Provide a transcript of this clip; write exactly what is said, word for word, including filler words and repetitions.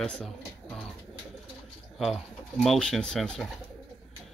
That's a, uh, a motion sensor.